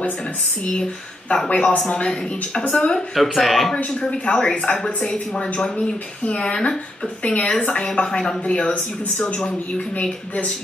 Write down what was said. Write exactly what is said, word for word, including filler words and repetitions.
Always gonna see that weight loss moment in each episode. Okay. So Operation Curvy Calories, I would say if you wanna join me, you can. But the thing is, I am behind on videos. You can still join me. You can make this